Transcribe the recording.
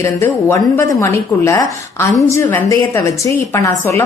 இருந்து 9 மணிக்குள்ள 5 வெந்தயத்தை வச்சு இப்ப நான் சொல்ல